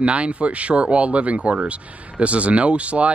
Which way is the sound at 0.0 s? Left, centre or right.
Right.